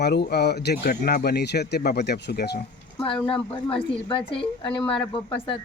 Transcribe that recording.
મારું જે ઘટના બની છે તે બાબતે આપ શું કહેશો? મારું નામ પરમાર શિલ્પા છે અને મારા પપ્પા સાથે.